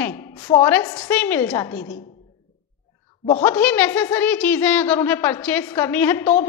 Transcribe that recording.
Forest से ही मिल जाती थी। बहुत ही नेसेसरी चीज़ें अगर उन्हें परचेस करनी है तो।